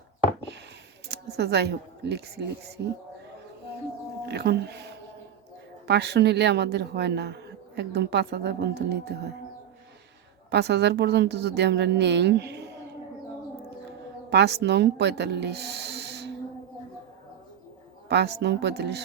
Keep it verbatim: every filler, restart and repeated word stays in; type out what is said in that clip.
আচ্ছা, যাই হোক, লিখছি লিখছি। এখন পাঁচশো নিলে আমাদের হয় না, একদম পাঁচ হাজার পর্যন্ত নিতে হয়। পাঁচ হাজার পর্যন্ত যদি আমরা নেই, পাঁচ নং পঁয়তাল্লিশ, পাঁচ নং পঁয়তাল্লিশ।